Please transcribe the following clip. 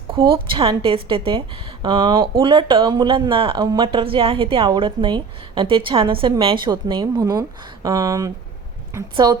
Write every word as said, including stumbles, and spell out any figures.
खूप छान टेस्ट येते. उलट मुलांना मटर जे आहे ते आवडत नाही, ते छान असं मॅश होत नाही, म्हणून चव.